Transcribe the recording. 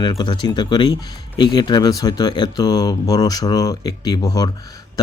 কথা চিন্তা করেই একে ট্রাভেলস হয়তো এত বড় সড়ো একটি বহর।